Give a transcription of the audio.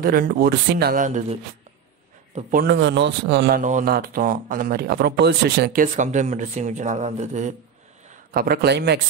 வந்து ஒரு சீன் நல்லா இருந்தது. இந்த பொண்ணுங்க நோ சொன்னால் நோன்னு அர்த்தம் அந்த மாதிரி. அப்புறம் police station case complaint பண்ணுற சீன் கொஞ்சம் நல்லா இருந்தது. அப்புறம் கிளைமேக்ஸ்.